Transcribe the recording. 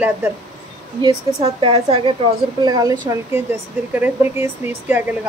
Leather. ये इसके साथ पैच आ गया, ट्राउज़र पर लगा लें, शर्ट के जैसे दिल करे, बल्कि ये स्लीव्स के आगे लगा।